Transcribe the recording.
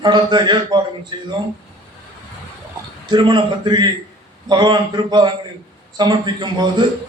நடத்த ஏற்பாடுகள் செய்தோம். திருமண பத்திரிகை பகவான் திருப்பாதங்களில் சமர்ப்பிக்கும் போது.